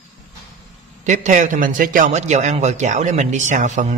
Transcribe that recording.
Tiếp theo thì mình sẽ cho một ít dầu ăn vào chảo để mình đi xào phần.